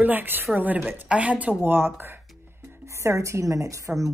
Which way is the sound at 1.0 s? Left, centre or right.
Right.